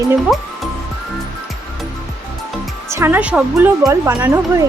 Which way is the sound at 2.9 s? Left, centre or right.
Centre.